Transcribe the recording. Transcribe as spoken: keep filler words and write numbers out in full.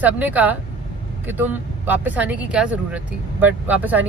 सबने कहा कि तुम वापस आने की क्या ज़रूरत थी, बट वापस आने।